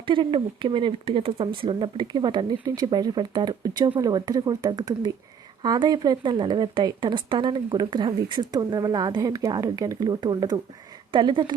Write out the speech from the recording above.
రెండు ముఖ్యమైన వ్యక్తిగత సమస్యలు ఉన్నప్పటికీ వాటన్నిటి నుంచి బయటపడతారు. ఉద్యోగంలో ఒత్తిడి కూడా తగ్గుతుంది. ఆదాయ ప్రయత్నాలు నెరవేరుతాయి. తన స్థానానికి గురుగ్రహం వీక్షిస్తూ ఉండడం వల్ల ఆదాయానికి, ఆరోగ్యానికి లోటు ఉండదు. తల్లిదండ్రుల